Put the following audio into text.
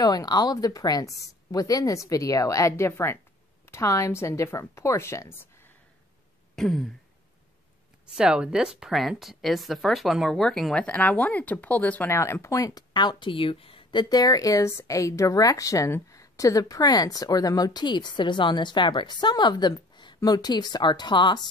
Showing all of the prints within this video at different times and different portions. So this print is the first one we're working with, and I wanted to pull this one out and point out to you that there is a direction to the prints or the motifs that is on this fabric. Some of the motifs are tossed.